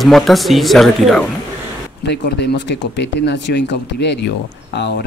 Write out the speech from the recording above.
Motas y se ha retirado, ¿no? Recordemos que Copete nació en cautiverio, ahora.